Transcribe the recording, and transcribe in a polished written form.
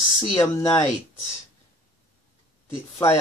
Same night, the flyer.